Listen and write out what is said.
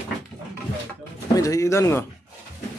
Mi do i don ngo.